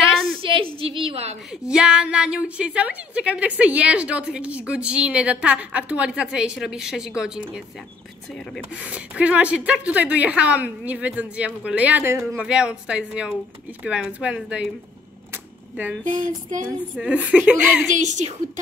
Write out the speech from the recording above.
Też się zdziwiłam. Ja na nią dzisiaj cały dzień czekam i tak sobie jeżdżę od jakiejś godziny, ta aktualizacja jej się robi 6 godzin. Jest ja, co ja robię? W każdym razie tak tutaj dojechałam, nie wiedząc, gdzie ja w ogóle jadę, rozmawiając tutaj z nią i śpiewając Wednesday. Dance, Dance, dance. Dance. W ogóle widzieliście.